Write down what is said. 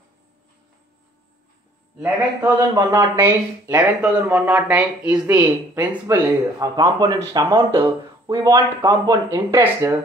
11,109 is the principal compound interest amount. We want compound interest.